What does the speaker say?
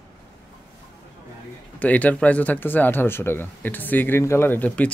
তো এটার প্রাইসও থাকতেছে 1800 টাকা। এটা sea green colour, এটা পিচ।